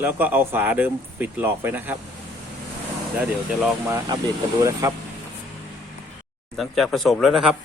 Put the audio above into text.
แล้วก็เอาฝาเดิมปิดหลอกไปนะครับ แล้วเดี๋ยวจะลองมาอัปเดตกันดูนะครับ หลังจากผสมแล้วนะครับ